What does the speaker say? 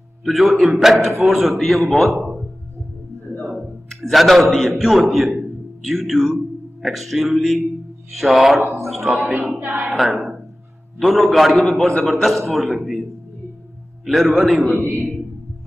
तो जो impact force होती है वो बहुत ज्यादा होती है। क्यों होती है? Due to extremely short stopping time. दोनों गाड़ियों पे बहुत जबरदस्त फोर्स लगती है। क्लियर हुआ नहीं हुआ?